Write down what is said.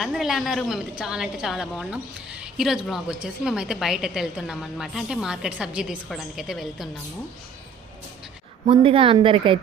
అందరు ఎలా ఉన్నారు? మేమైతే చాలా అంటే చాలా బాగున్నాం. ఈరోజు బ్లాగ్ వచ్చేసి మేమైతే బయట అయితే వెళ్తున్నాం అనమాట. అంటే మార్కెట్ సబ్జీ తీసుకోవడానికి అయితే వెళ్తున్నాము. ముందుగా అందరికైతే.